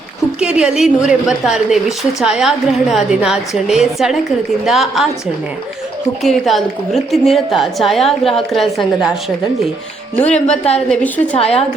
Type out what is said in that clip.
ಹುಕ್ಕೇರಿಯಲ್ಲಿ 186ನೇ ವಿಶ್ವ ಛಾಯಾಗ್ರಹಣ ದಿನಾಚರಣೆ ಸಡಗರದಿಂದ ಆಚರಣೆ. ಹುಕ್ಕೇರಿ ತಾಲೂಕು ವೃತ್ತಿನಿರತ ಛಾಯಾಗ್ರಾಹಕರ ಸಂಘದ ಆಶ್ರಯದಲ್ಲಿ 186ನೇ ವಿಶ್ವ ಛಾಯಾಗ್ರಹಣ.